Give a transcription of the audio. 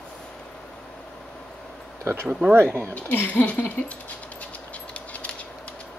Touch it with my right hand.